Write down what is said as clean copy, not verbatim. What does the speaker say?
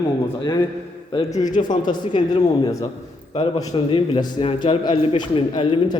Olunacaq. Yəni belə güclü, fantastik endirim olmayacaq. Bəri başdan deyim biləsiniz. Yəni gəlib 55 min, 50 min.